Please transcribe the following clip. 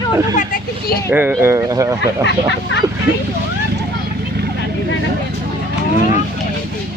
เออเออ